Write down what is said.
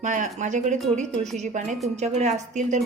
माझ्याकडे थोडी तुळशीची पाने, तुमच्याकडे असतील तर.